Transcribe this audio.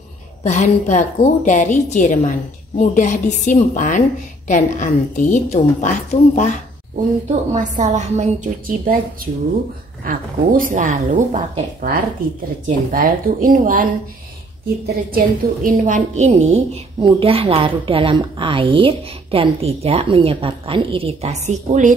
Bahan baku dari Jerman, mudah disimpan dan anti tumpah-tumpah. Untuk masalah mencuci baju, aku selalu pakai Klar deterjen bal 2 in 1. Deterjen 2 in 1 ini mudah larut dalam air dan tidak menyebabkan iritasi kulit.